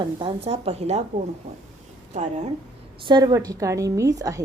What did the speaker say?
संतांचा पहिला गुण होय, कारण सर्व ठिकाणी मीच आहे.